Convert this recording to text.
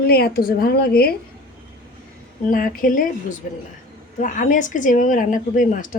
এত যে ভালো লাগে, না খেলে বুঝবেন না। তো আমি আজকে যেভাবে রান্না করবো এই মাছটা।